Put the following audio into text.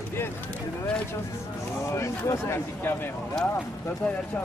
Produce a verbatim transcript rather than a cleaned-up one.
Bien, se me había hecho cinco, seis. Casi que ha mejorado.